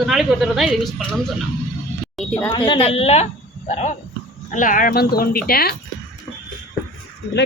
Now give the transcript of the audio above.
நாளைக்கு ஒரு தடவை தான் இதை யூஸ் பண்ணணும்னு சொன்னாங்க. மண்ணை நல்லா பரவாயில்ல, நல்லா ஆழமாக தோண்டிட்டேன். இதில்.